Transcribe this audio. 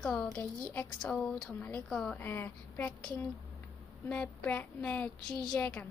個嘅 EXO 同埋呢個Blackpink 咩 Black 咩 G Dragon。